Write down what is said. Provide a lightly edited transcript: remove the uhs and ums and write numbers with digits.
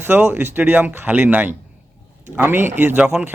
Stadium খালি নাই। আমি যখন।